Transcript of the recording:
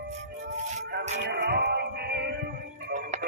ถ้ามีรอยยิ้มส่ง